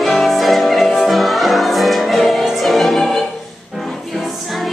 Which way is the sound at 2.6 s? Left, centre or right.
Centre.